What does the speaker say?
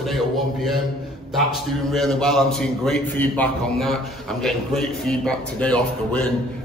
Today at 1 p.m. That's doing really well. I'm seeing great feedback on that. I'm getting great feedback today off the win.